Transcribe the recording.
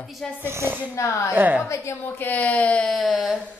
17 gennaio, poi vediamo che.